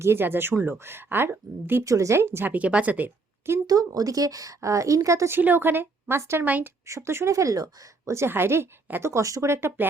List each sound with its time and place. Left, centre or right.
0.0 s speech: right
1.8 s speech: right
2.5 s speech: centre
3.7 s a woman's voice: right
5.4 s speech: right
6.4 s speech: right
6.8 s speech: right
8.1 s speech: right